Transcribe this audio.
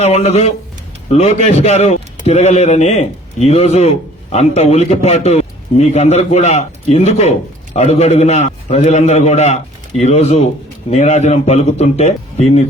ఉండదు, లోకేష్ గారు తిరగలేరని ఈరోజు అంత ఉలికిపాటు మీకందరికి కూడా ఎందుకో అడుగడుగునా ప్రజలందరూ కూడా ఈరోజు నీరాజనం పలుకుతుంటే దీన్ని.